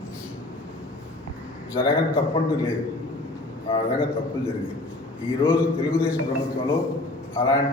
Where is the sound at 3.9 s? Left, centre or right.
Centre.